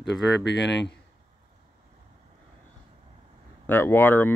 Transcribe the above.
The very beginning. That water will